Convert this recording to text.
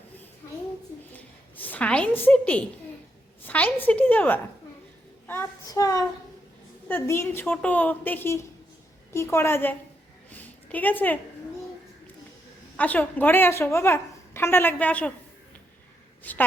Science city? Science city যাবা? আচ্ছা, তা দিন ছোট, দেখি কি করা যায়। ঠিক আছে, আসো ঘরে আসো বাবা, ঠান্ডা লাগবে, আসো।